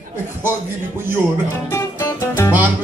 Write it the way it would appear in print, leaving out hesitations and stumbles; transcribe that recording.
E koki mi por yora. Barbara.